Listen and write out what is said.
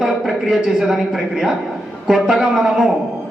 ప్రక్రియ చేసేదానికి ప్రక్రియ కొత్తగా మనము.